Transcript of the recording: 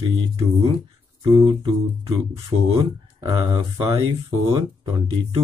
3 2 2 2 2 4 5 4 22.